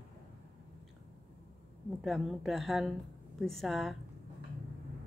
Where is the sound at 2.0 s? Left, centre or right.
Centre.